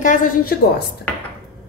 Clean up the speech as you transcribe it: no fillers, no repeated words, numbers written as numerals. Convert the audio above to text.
Casa a gente gosta.